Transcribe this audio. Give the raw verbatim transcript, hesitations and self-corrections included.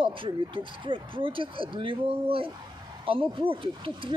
Not privy to express protest and live online. I'm a protest to.